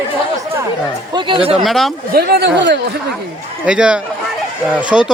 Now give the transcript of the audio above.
হ্যাঁ, ম্যাডাম, এই যে।